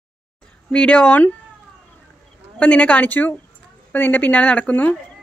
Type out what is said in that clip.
Video on. ഇപ്പം നിന്നെ കാണിച്ചു, ഇപ്പം നിന്റെ പിന്നാലെ നടക്കുന്നു.